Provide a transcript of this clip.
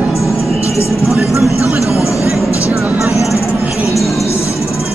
His opponent from Illinois, Jeremiah Hayes.